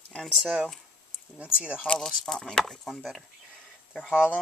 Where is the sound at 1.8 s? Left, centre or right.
Left.